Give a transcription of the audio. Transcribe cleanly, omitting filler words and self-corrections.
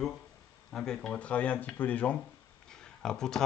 Impec, on va travailler un petit peu les jambes. Alors pour travailler